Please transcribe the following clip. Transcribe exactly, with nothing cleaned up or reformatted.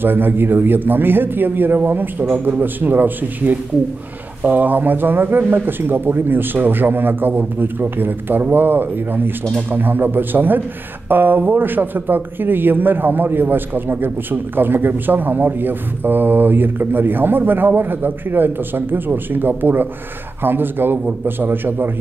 Համաձայնագիրը Վիետնամի հետ եւ Երևանում ստորագրվեցին լրացուցիչ երկու համաձայնագրեր, մեկը Սինգապուրի, մյուսը ժամանակավոր բնույթ կրող երեք տարվա Իրանի Իսլամական Հանրապետության հետ, որը շատ հետաքրքիր է եւ մեր համար, եւ այս կազմակերպության կազմակերպության համար, եւ երկրների համար։ Մեր համար հետաքրքիր է այն տեսանկյունից, որ Սինգապուրը հանդես գալով որպես առաջատար։